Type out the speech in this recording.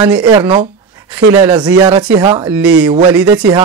أني إرنو خلال زيارتها لوالدتها.